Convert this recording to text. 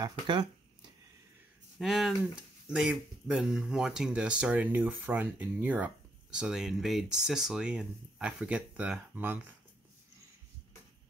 Africa. And they've been wanting to start a new front in Europe, so they invade Sicily, and I forget the month.